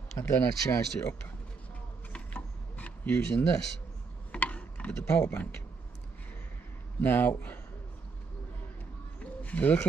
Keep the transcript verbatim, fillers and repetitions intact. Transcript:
And then I charged it up using this with the power bank. Now, the little